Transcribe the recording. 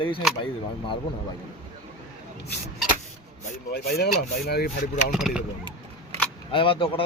আমি বাইরে দেবো, আমি মারবো না বাইরে। বাইরে গেলাম, বাইরে ফাড়ি পুরো রাউন্ড ফাড়িয়ে দেবো আমি। আরে বাদ দাও, কটা।